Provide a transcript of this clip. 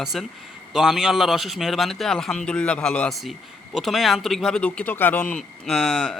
আছেন। তো আমি আল্লাহর অশেষ মেহেরবানিতে আলহামদুলিল্লাহ ভালো আছি। প্রথমেই আন্তরিকভাবে দুঃখিত, কারণ